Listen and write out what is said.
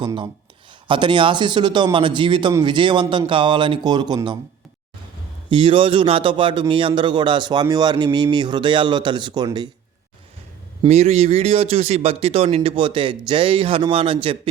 కుందాం. అతని ఆశీస్సులతో మన జీవితం విజయవంతం కావాలని కోరుకుందాం. ఈరోజు నాతో పాటు మీ అందరూ కూడా స్వామివారిని మీ మీ హృదయాల్లో తలుచుకోండి. మీరు ఈ వీడియో చూసి భక్తితో నిండిపోతే జై హనుమాన్ అని చెప్పి.